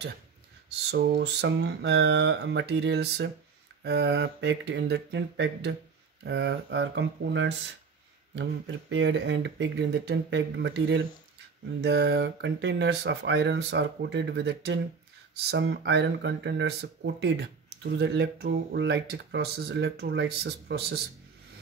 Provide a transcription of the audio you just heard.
So some materials packed in the tin packed are components prepared and packed in the tin packed material. The containers of irons are coated with a tin. Some iron containers coated through the electrolytic process, electrolysis process.